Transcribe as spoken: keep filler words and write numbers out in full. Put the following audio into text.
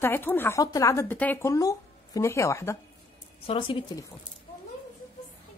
بتاعتهم. هحط العدد بتاعي كله في ناحية واحدة. ساره سيبي التليفون. والله.